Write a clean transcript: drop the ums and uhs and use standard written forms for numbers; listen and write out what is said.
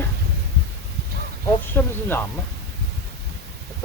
Of ze höbbe ze naam.